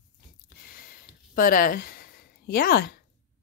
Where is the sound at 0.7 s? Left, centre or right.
Left.